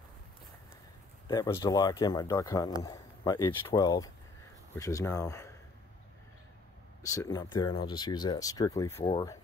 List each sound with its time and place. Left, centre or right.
1.3 s speech: centre
7.0 s speech: centre